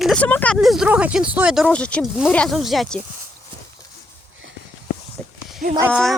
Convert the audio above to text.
Не самокат не зтрогать, він стоїть дороже, чим ми разом взяті. Ну, мається.